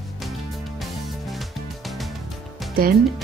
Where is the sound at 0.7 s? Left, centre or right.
Centre.